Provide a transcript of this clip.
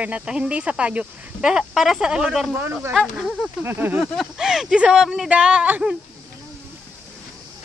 Na to, hindi sa Pajo. Para sa lugar na to. 죄송합니다.